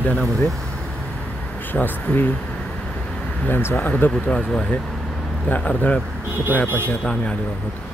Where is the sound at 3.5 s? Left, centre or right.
Left.